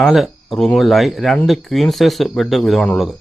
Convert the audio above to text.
4 റൂമുകളിലായി 2 Queen size bed വീതമാണുള്ളത്.